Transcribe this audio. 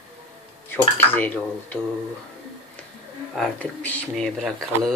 Çok güzel oldu. Artık pişmeye bırakalım.